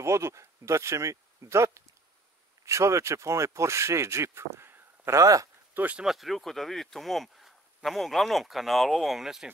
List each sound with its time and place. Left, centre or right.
0.0 s speech: right
5.1 s speech: right
6.0 s speech: centre